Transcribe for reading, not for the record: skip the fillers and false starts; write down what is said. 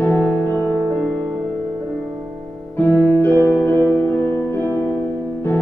(no speech)